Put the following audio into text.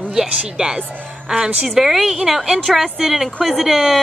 Yes, she does. She's very, you know, interested and inquisitive.